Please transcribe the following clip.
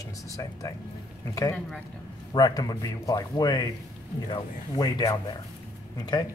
It's the same thing. Okay? And then rectum. Rectum would be like way, you know, way down there. Okay?